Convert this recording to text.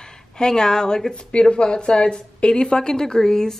Hang out, like it's beautiful outside. It's 80 fucking degrees.